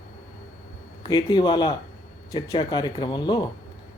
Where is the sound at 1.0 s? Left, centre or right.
Centre.